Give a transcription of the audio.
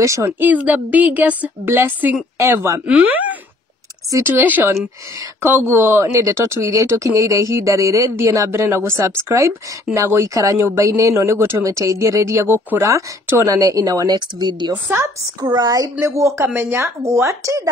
Is the biggest blessing ever. Situation. Koguo nĩ ndeto tu iria itũkinyĩire ihinda rĩrĩ. Thiĩ na mbere na gũsubscribe na gũikara nyũmba-inĩ ĩno nĩguo tũmĩteithĩrĩrie gũkũra. Tuonane in our next video. Subscribe nĩguo ũkamenya gwatinda.